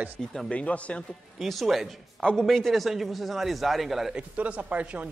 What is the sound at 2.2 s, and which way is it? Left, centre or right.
Speech, centre.